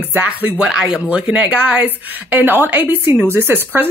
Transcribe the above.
Exactly what I am looking at, guys. And on ABC News, it says President